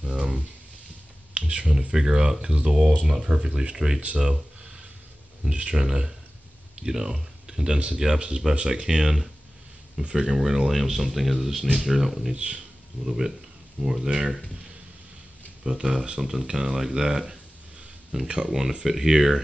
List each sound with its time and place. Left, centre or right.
0.0 s a sound: right
1.3 s speech: right; by 4.0 s centre
4.0 s speech: right
4.3 s a sound: centre
5.5 s speech: right
5.8 s speech: centre
12.4 s speech: right
13.0 s speech: centre
15.6 s speech: centre